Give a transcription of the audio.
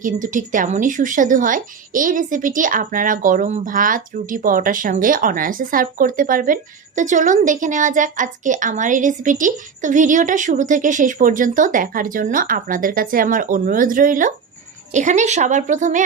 কিন্তু ঠিক তেমনই সুস্বাদু হয়। এই রেসিপিটি আপনারা গরম ভাত, রুটি, পরোটার সঙ্গে অনায়াসে সার্ভ করতে পারবেন। তো চলুন দেখে নেওয়া যাক আজকে আমার এই রেসিপিটি। তো ভিডিওটা শুরু থেকে শেষ পর্যন্ত দেখার জন্য আপনাদের কাছে আমার অনুরোধ রইল। এখানে সবার প্রথমে